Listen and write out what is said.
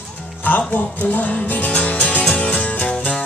I walk the line.